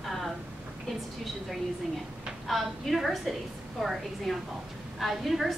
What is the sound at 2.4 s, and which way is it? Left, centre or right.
A woman's voice, centre.